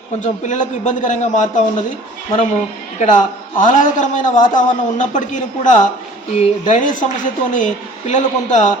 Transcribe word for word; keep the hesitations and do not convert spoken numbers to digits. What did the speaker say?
కొంచెం పిల్లలకు ఇబ్బందికరంగా మారుతూ ఉన్నది. మనము ఇక్కడ ఆహ్లాదకరమైన వాతావరణం ఉన్నప్పటికీ కూడా ఈ డ్రైనేజ్ సమస్యతోని పిల్లలు కొంత.